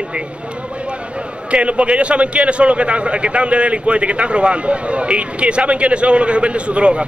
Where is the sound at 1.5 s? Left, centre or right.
Right.